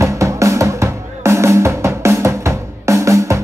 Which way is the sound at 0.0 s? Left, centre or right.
Right.